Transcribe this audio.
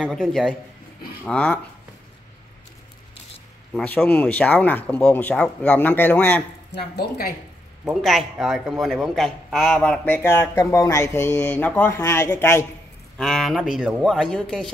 Cô chú anh chị. Đó. Mã số 16 nè, combo 16 gồm 5 cây luôn em. 4 cây. 4 cây. Rồi combo này 4 cây. Và đặc biệt combo này thì nó có hai cái cây. Nó bị lũa ở dưới cái.